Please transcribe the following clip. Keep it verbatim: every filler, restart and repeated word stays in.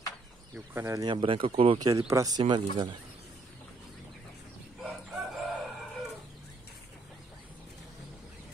E o canelinha branca eu coloquei ali pra cima ali, galera.